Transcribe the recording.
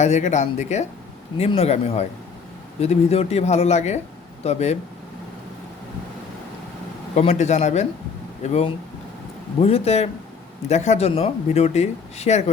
থেকে ডান দিকে নিম্নগামী হয়। যদি ভিডিওটি ভালো লাগে তবে কমেন্টে জানাবেন এবং ভবিষ্যতে দেখার জন্য ভিডিওটি শেয়ার করে।